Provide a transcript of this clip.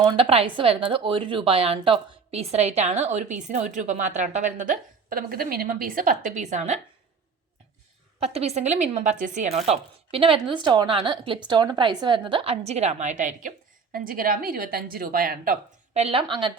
സ്റ്റോണിന്റെ price വരുന്നത് 1 രൂപയാണ് കേട്ടോ. പീസ് റേറ്റ് ആണ്. ഒരു പീസിന് 1 രൂപ മാത്രമാണ് കേട്ടോ വരുന്നത്. അപ്പോൾ നമുക്കിത് മിനിമം പീസ് 10 പീസാണ്. 10 പീസെങ്കിലും മിനിമം പർച്ചേസ് ചെയ്യണം കേട്ടോ. പിന്നെ വരുന്നത് സ്റ്റോൺ ആണ്. ക്ലിപ്പ് സ്റ്റോണിന് പ്രൈസ് വരുന്നത് 5 ഗ്രാം ആയിട്ടായിരിക്കും. 5 ഗ്രാം 25 രൂപയാണ് കേട്ടോ. അപ്പോൾ എല്ലാം അങ്ങനത്തെ.